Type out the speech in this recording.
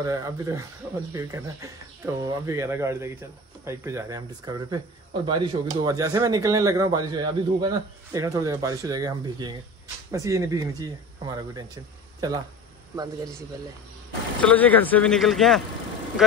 अभी तो फिर करना, तो अभी कह रहा गाड़ी लेके चल, बाइक पे जा रहे हैं हम डिस्कवरी पे। और बारिश होगी दो बार, जैसे मैं निकलने लग रहा हूँ बारिश हो जाएगी। अभी धूप है ना, देखना थोड़ी देर बारिश हो जाएगी, हम भीगेंगे। बस ये नहीं भीगनी चाहिए, हमारा कोई टेंशन। चला बंद कर इसी पहले। चलो जी घर से भी निकल गए हैं। घर।